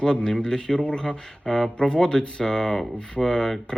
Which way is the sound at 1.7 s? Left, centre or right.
Left.